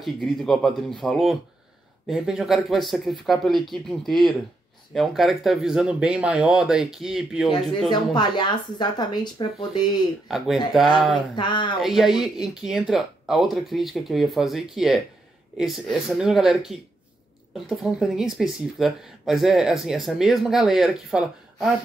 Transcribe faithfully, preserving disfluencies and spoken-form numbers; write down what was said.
Que grita, igual a Patrícia falou, de repente é um cara que vai se sacrificar pela equipe inteira. É um cara que tá visando o bem maior da equipe. ou de Que às vezes é um mundo. Palhaço exatamente para poder aguentar. É, aguentar. E aí em que entra a outra crítica que eu ia fazer, que é esse, essa mesma galera que... Eu não tô falando pra ninguém específico, tá? Mas é assim, essa mesma galera que fala: ah,